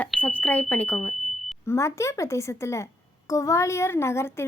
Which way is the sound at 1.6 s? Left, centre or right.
Left.